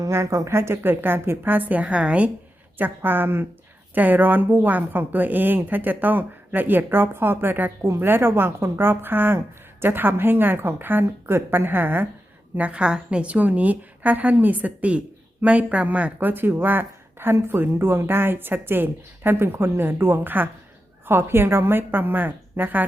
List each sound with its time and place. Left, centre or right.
0.1 s a woman's voice: right
2.7 s speech: right
12.5 s a woman's voice: right
16.3 s speech: right